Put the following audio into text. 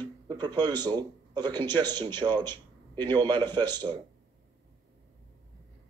The proposal of a congestion charge in your manifesto?